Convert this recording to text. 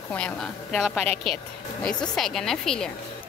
Com ela, pra ela parar quieta. Daí sossega, né, filha?